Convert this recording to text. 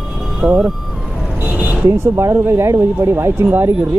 और 312 रुपये की राइड बजी पड़ी भाई, चिंगारी गिर रही।